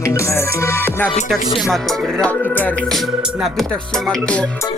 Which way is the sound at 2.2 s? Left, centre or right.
Centre.